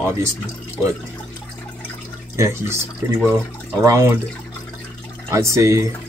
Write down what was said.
Obviously, but yeah, he's pretty well around, I'd say.